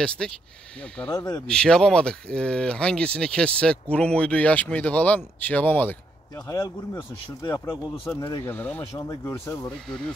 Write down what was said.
Kestik. Ya karar verebiliyorsun. Şey yapamadık. Hangisini kessek, kuru muydu, yaş mıydı falan şey yapamadık. Ya hayal kurmuyorsun. Şurada yaprak olursa nereye gelir ama şu anda görsel olarak görüyorsun.